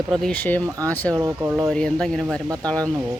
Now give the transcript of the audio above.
പ്രതീക്ഷയും ആശകളും ഒക്കെ ഉള്ളവർ എന്തെങ്കിലും വരുമ്പോൾ തളർന്നു പോകും.